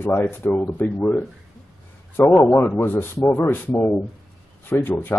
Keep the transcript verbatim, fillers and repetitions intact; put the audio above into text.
Lathe to do all the big work. So all I wanted was a small, very small three-jaw chuck.